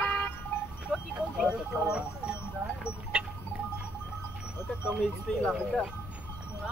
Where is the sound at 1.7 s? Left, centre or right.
Centre.